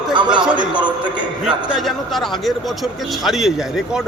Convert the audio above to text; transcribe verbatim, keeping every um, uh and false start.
আমরা আমাদের তরফ থেকে ভিড়টা যেন তার আগের বছরকে ছাড়িয়ে যায়, রেকর্ড।